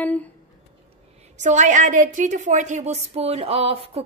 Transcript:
So I added 3 to 4 tablespoons of